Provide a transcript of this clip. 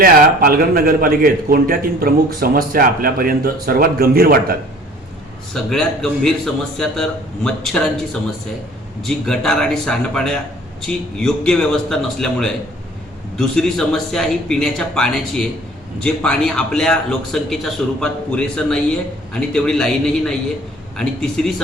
आपल्या पालघर नगरपालिकेत कोणत्या तीन प्रमुख समस्या आपल्यापर्यंत सर्वात गंभीर वाटतात? सगळ्यात गंभीर समस्या तर मच्छरांची समस्या आहे, जी गटार आणि सांडपाण्याची योग्य व्यवस्था नसल्यामुळे आहे. दुसरी समस्या ही पिण्याच्या पाण्याची आहे, जे पाणी आपल्या लोकसंख्येच्या स्वरूपात पुरेसं नाही आहे आणि तेवढी लाईनही नाही आहे. आणि तिसरी